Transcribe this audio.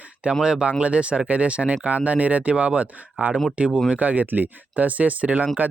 त्यामुळे बांगलादेशसारख्या देशाने कांदा निर्यातीबाबत आडमुठी भूमिका घेतली. तसेच श्रीलंका.